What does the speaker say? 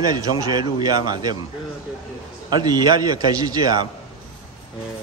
那是崇学路遐嘛，对毋？对对对。啊，伫遐你就开始这行。